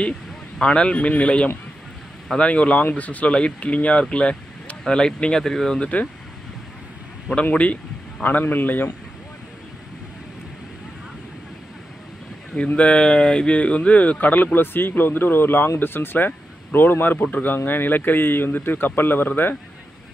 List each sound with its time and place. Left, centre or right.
0.6 s speech: left
5.8 s speech: left
7.5 s speech: left
12.5 s speech: left